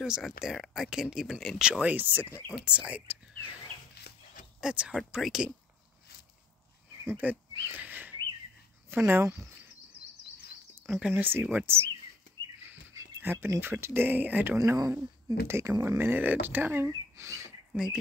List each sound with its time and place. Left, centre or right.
0.0 s speech: centre
1.6 s speech: centre
3.1 s a sound: centre
4.6 s speech: centre
7.1 s a sound: right
8.9 s speech: right
11.0 s speech: right
13.2 s speech: right
14.8 s speech: right
16.0 s speech: right
17.7 s speech: right